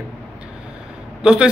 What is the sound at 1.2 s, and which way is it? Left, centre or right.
Speech, right.